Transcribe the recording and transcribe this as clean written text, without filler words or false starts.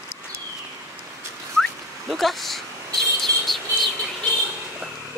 Lucas.